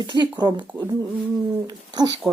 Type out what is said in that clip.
Петлі кружкові.